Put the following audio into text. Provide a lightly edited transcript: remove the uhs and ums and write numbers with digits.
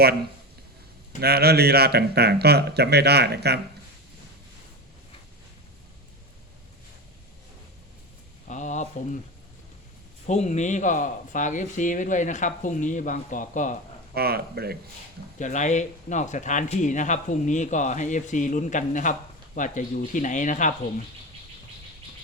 ร นะและลีลาต่างๆก็จะไม่ได้นะครับ อ๋อผม พรุ่งนี้ก็ฝาก FC ไว้ด้วยนะครับพรุ่งนี้บางกอกก็ ก็เบรก จะไลฟ์นอกสถานที่นะครับพรุ่งนี้ก็ให้ FC ลุ้นกันนะครับ ว่าจะอยู่ที่ไหนนะครับผม